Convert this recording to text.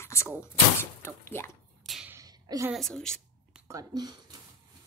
At school. So, yeah. Okay, that's all. Got it.